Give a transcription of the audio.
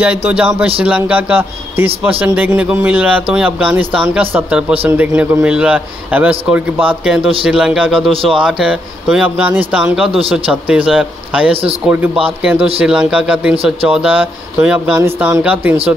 जाए तो जहां पर श्रीलंका का 30% देखने को मिल रहा है, तो वहीं अफगानिस्तान का 70% देखने को मिल रहा है। एवरेज स्कोर की बात करें तो श्रीलंका का 208 है, तो वहीं अफगानिस्तान का 236 है। हाईएस्ट स्कोर की बात करें तो श्रीलंका का 314 है, तो वहीं अफगानिस्तान का 300।